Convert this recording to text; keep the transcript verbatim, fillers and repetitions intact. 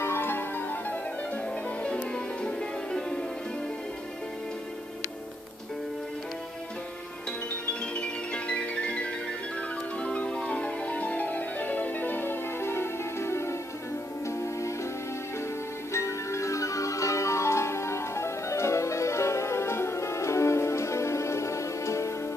(no speech)